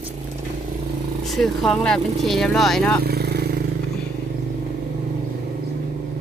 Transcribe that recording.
ซื้อของแล้วเป็นที่เรียบร้อยเนาะ